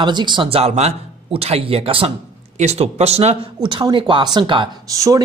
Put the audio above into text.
सामाजिक सञ्जालमा उठाइएका छन्। यस्तो प्रश्न उठाउनेको आशंका।